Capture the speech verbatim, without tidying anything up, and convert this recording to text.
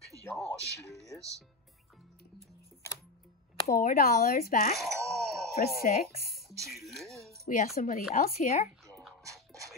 Four dollars back for six. We have somebody else here.